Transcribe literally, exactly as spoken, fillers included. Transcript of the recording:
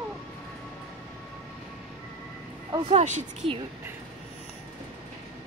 Oh gosh, it's cute.